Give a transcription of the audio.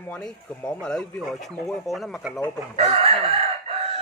មាន់នេះក្រមុំឥឡូវវារកឈ្មោះបងប្អូនណា1គីឡូ8ខាំ។